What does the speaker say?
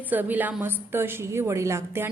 चवीला मस्त अशी ही वडी लागते.